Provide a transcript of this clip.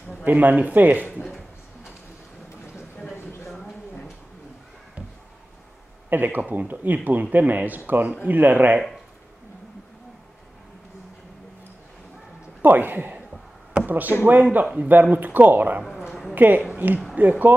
E manifesti. Ed ecco appunto il Punt e Mes con il re. Poi, proseguendo, il vermouth Cora, che il Cora.